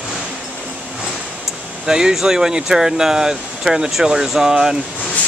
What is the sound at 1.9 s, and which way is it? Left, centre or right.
Speech, centre.